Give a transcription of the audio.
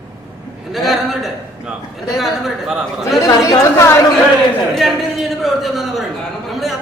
എന്റെ കാരണം പറയട്ടെ? ആ. എന്റെ കാരണം പറയട്ടെ? പറ, പറ. രണ്ടുപേരും ചെയ്യുന്ന പ്രവൃത്തി എന്താന്ന് പറയുന്നത് നമ്മൾ.